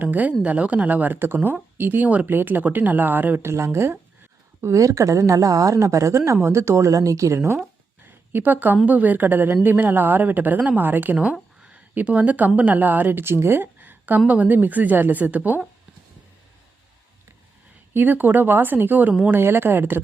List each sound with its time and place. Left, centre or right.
0.0 s a woman's voice: right
8.3 s speech: right
11.6 s a sound: centre
12.5 s a woman's voice: right
17.9 s speech: right